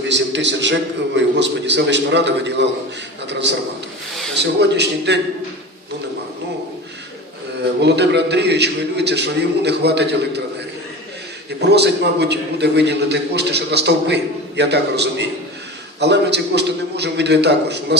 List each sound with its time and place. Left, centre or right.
0.1 s a man's voice: right
7.6 s a man's voice: right
11.7 s a man's voice: right